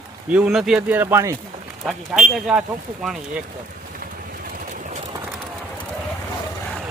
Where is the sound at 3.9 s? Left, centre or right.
Right.